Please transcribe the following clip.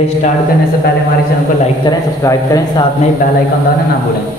Start करने से पहले हमारे चैनल को लाइक करें, सब्सक्राइब करें, साथ में बेल आइकन दबाना ना भूलें।